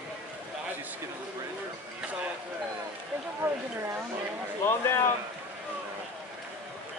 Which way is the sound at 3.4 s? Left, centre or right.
Right.